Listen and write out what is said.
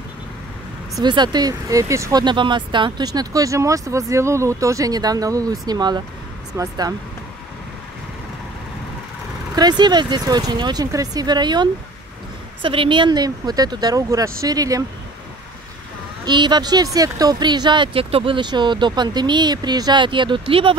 С высоты пешеходного моста. Точно такой же мост возле Лулу. Тоже недавно Лулу снимала с моста. Красиво здесь очень, очень красивый район. Современный. Вот эту дорогу расширили. И вообще все, кто приезжает, те, кто был еще до пандемии, приезжают, едут либо в